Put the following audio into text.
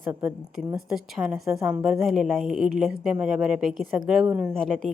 असं पद्धती मस्त छान असं सांबार झालेला आहे. इडल्यासुद्धा माझ्या बऱ्यापैकी सगळ्या बनवून झाल्यात.